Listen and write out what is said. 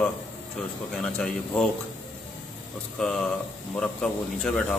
जो इसको कहना चाहिए भोक, उसका मुरक्कब वो नीचे बैठा।